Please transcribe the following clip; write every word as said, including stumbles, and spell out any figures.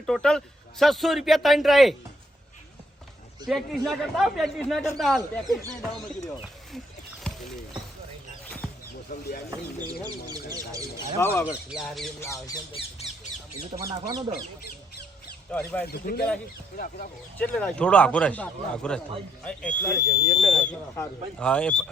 Total સાતસો રૂપિયા ત્રણ ટ્રાય. પ્રેક્ટિસ ના કરતા, પ્રેક્ટિસ ના કરતા હાલ. ભાવ આગળ. થોડો આગો રાખ, આગો રાખ થોડો. હા, એ.